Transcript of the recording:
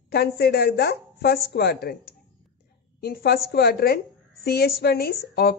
Consider the first quadrant. In first quadrant, CH1 is